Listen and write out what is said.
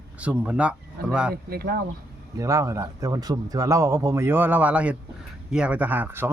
ซุ่มเพิ่นเนาะ เพิ่นว่า เลขลาวบ่ เลขลาวนี่ล่ะ แต่เพิ่นซุ่มที่ว่าเรากับผมมาอยู่ เราว่าเราเฮ็ดแยกไว้ต่างหาก